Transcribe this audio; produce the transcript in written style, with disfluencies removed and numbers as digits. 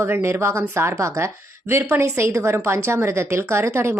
கோவில் நிர்வாகம் சார்பாக விற்பனை செய்து வரும் பஞ்சாமிர்தத்தில் கருத்தடை.